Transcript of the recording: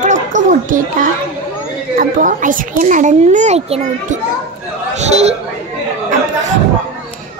ഒക്കെ പൊട്ടിയിട്ടാ. അപ്പോൾ ഐസ്ക്രീം നടന്ന് കഴിക്കണ കുട്ടി.